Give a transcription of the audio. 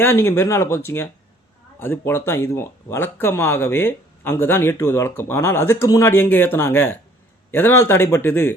ஏன் நீங்கள் மெரினாவில் புதைச்சிங்க? அது போலத்தான் இதுவும் வழக்கமாகவே அங்கே தான் ஏற்றுவது வழக்கம். ஆனால் அதுக்கு முன்னாடி எங்கே ஏற்றுனாங்க, எதனால் தடைப்பட்டது?